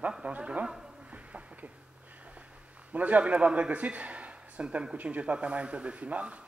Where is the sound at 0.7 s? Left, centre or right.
Centre.